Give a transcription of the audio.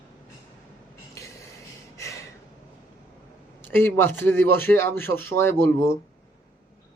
এই মাতৃদিবসে আমি সবসময় বলবো।